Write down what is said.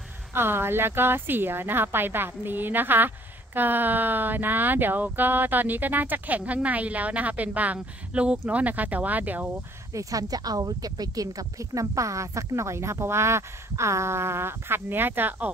แล้วก็เสียนะคะไปแบบนี้นะคะ ก็ นะเดี๋ยวก็ตอนนี้ก็น่าจะแข็งข้างในแล้วนะคะ เป็นบางลูกเนาะนะคะ แต่ว่าเดี๋ยวดิฉันจะเอาเก็บไปกินกับพริกน้ำปลาสักหน่อยนะคะ เพราะว่า พันธุ์เนี้ยจะออก